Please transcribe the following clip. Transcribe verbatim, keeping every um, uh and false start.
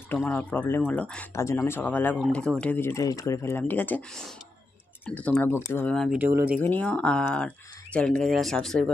একটু আমার প্রবলেম হলো, তার জন্য আমি সকালবেলা ঘুম থেকে উঠে ভিডিওটা এডিট করে ফেললাম, ঠিক আছে? তো তোমরা ভক্তিভাবে আমার ভিডিওগুলো দেখে নিও, আর চ্যানেলটাকে যারা সাবস্ক্রাইব।